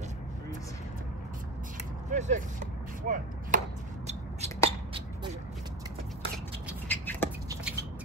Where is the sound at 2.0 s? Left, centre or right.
Right.